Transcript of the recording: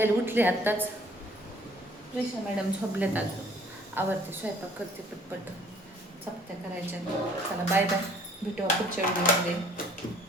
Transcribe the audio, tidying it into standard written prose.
उठले आत्ताच. प्रिशा मॅडम झोपल्यात अजून. आवरते, स्वयंपाक करते पटपट, चपात्या करायच्या. चला, बाय बाय, भेटू पुढच्या व्हिडिओमध्ये.